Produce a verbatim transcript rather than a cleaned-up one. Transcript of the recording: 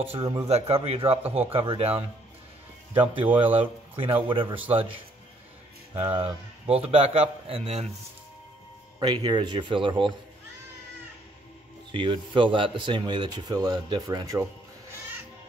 To remove that cover, you drop the whole cover down, dump the oil out, clean out whatever sludge, uh, bolt it back up, and then right here is your filler hole. So you would fill that the same way that you fill a differential.